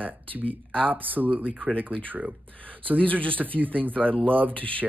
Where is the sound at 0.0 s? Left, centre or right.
Right.